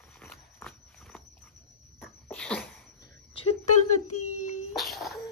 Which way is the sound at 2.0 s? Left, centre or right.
Centre.